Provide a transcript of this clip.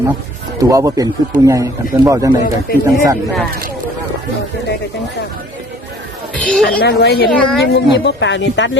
เนาะตัวบ่เป็นคือผู้ใหญ่คันเพิ่นเว้าจังใดก็คือจังซั่นนะครับ จังใดก็จังซั่น อันนั้นไว้เห็นงุบยิบงุบยิบบ่ปากนี่ตัด